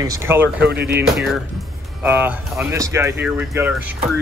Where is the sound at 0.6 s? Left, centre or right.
Right.